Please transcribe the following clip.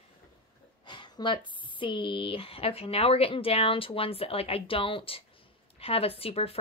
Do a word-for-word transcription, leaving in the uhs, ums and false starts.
Let's see. Okay, now we're getting down to ones that like I don't have a super